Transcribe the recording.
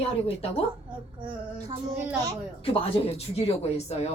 하려고 했다고? 죽이려고요. 그 맞아요. 죽이려고 했어요.